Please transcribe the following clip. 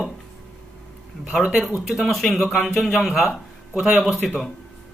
ভারতের উচ্চতম শৃঙ্গ কাঞ্চনজঙ্ঘা কোথায় অবস্থিত?